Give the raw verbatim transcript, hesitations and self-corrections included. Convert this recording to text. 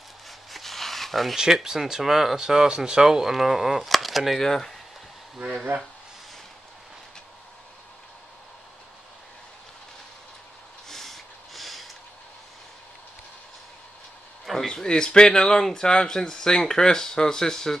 And chips and tomato sauce and salt and all that, vinegar. Vinegar. It's, it's been a long time since I've seen Chris, so this is